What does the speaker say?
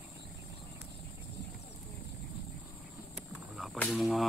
Wala pa yung mga